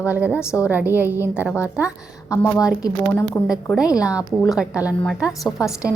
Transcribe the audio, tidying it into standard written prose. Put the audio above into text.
అవ్వాలి కదా. So ready అయిన తర్వాత అమ్మవారికి బోనం కుండకు కూడా ఇలా పువ్వులు కట్టాలన్నమాట. So first.